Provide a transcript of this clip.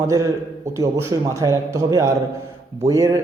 তোমাদের অতি অবশ্যই মাথায় রাখতে হবে। আর বইয়ের